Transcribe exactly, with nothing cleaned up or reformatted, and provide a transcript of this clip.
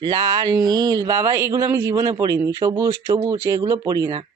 লাল, নীল, বাবা এগুলো আমি জীবনে পরিনি, সবুজ টবুজ এগুলো পরি না।